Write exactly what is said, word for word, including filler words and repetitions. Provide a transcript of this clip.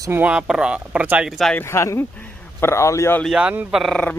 Semua per, percair-cairan, peroli-olian, per.